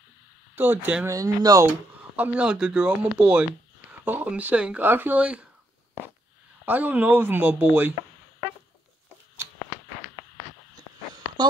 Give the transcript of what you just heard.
God damn it, no. I'm not a girl, I'm a boy. Oh, I'm saying, actually, I don't know if I'm a boy.